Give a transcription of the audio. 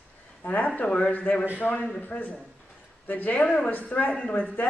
And afterwards they were thrown into prison. The jailer was threatened with death.